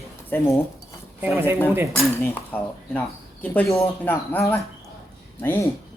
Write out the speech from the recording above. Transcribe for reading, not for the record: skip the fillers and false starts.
ใส่หมู แกงหน่อไม้ใส่หมูดิ นี่เขาพี่น้องกินไปอยู่พี่น้องมามา นี่